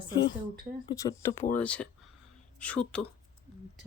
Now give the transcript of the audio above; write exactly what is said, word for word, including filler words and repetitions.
আস্তে আস্তে উঠে কিছু একটা পড়েছে সুতো।